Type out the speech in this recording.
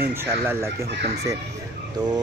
इंशाअल्लाह अल्लाह के हुक्म से। तो।